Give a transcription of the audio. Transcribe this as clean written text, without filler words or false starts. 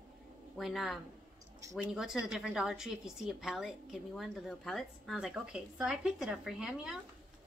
When you go to the different Dollar Tree, if you see a palette, give me one, the little palettes. And I was like, okay. So I picked it up for him, yeah.